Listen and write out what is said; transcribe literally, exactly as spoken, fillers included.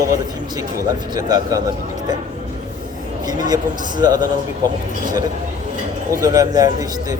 Ova'da film çekiyorlar Fikret Hakan'la birlikte. Filmin yapımcısı da Adanalı bir pamuk tüccarı. O dönemlerde işte.